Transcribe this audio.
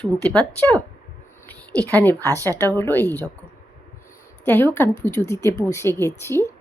শুনতে পাচ্ছ? এখানে ভাষাটা হলো এই রকম। যাই হোক, আমি পুজো দিতে বসে গেছি।